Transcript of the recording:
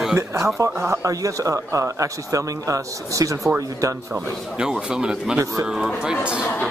How far are you guys actually filming season 4? Are you done filming? No, we're filming at the minute. We're about